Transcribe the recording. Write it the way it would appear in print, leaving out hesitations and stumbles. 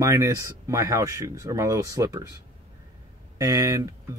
Minus my house shoes or my little slippers. And